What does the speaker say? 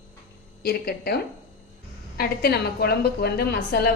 இருக்கட்டும். அடுத்து நம்ம குழம்புக்கு வந்து மசாலா.